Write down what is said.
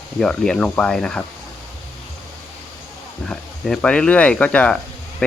หยอดเหรียญลงไปนะครับ นะฮะเดินไปเรื่อยๆ ก็จะเป